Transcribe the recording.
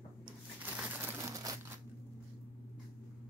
(no speech)